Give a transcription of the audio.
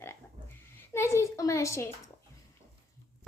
Значить, у мене ще є двоє.